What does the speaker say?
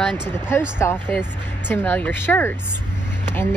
Run to the post office to mail your shirts, and